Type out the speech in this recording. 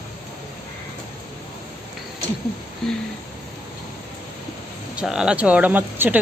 చాలా చూడముచ్చటగా.